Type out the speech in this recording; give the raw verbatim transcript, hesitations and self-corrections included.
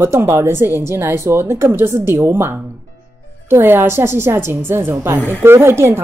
动保人士眼睛来说，那根本就是流氓。对啊，下戏下井，真的怎么办？你国会殿堂。